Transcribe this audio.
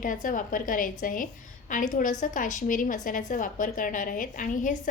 मिठाचा वापर करायचा आहे आणि थोडंसं काश्मीरी मसाल्याचा वापर करणार आहेत. आणि हे.